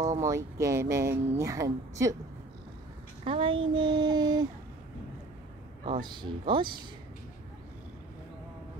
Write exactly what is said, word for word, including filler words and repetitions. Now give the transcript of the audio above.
日もイケメンにゃんちゅ。かわいいね。ゴシゴシ。